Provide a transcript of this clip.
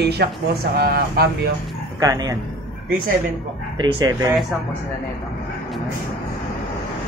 Shock po, saka cambio. Magkano yan? 3.7 po. 3.7. Parehas lang po sila nito.